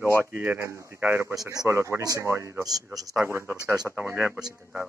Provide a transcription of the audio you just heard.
Luego aquí en el picadero pues el suelo es buenísimo y los obstáculos entre los que salta muy bien, pues intentar.